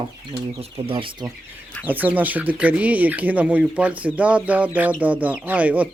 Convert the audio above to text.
Нове господарство. А це наші дикарі, які на мою пальці. Да. Ай, от.